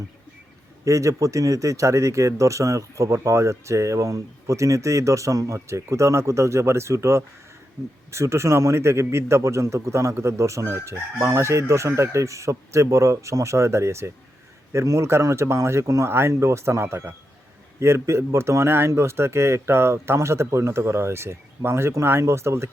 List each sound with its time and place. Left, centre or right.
0.9 s speech: right